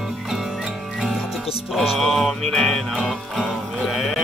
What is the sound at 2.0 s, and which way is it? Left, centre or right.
Music, centre.